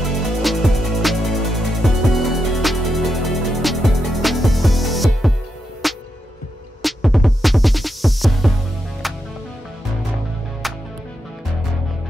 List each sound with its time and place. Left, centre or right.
0.4 s music: centre
10.6 s music: centre